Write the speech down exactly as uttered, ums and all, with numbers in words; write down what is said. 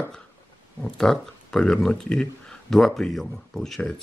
Вот так повернуть. И два приема получается.